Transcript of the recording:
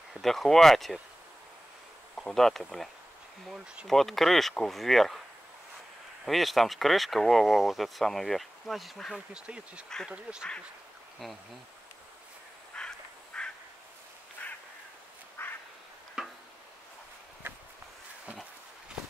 Да хватит. Куда ты, блин? Больше, чем под крышку вверх. Видишь, там ж крышка, во-во, вот этот самый верх. А, здесь масленок не стоит, здесь какое-то отверстие просто. Угу.